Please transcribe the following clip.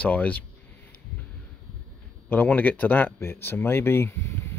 Size, but I want to get to that bit, so maybe.